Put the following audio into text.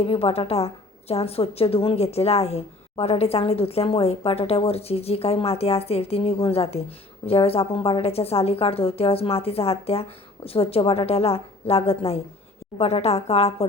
मी बटाटा छान स्वच्छ धुवून घेतलेला आहे. बटाटे चांगले धुतल्यामुळे बटाट्यावरची जी काही माती असेल ती निघून जाते. ज्यावेळेस आपण बटाट्याच्या साली काढतो त्यावेळेस मातीचा हात त्या स्वच्छ बटाट्याला लागत नाही, बटाटा काळा पडत.